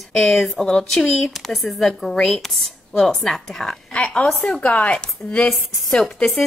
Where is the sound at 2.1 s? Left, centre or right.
Centre.